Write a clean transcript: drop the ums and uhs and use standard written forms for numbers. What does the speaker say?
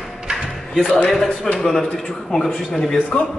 Jezu, ale ja tak super wyglądam w tych ciuchach, mogę przyjść na niebiesko?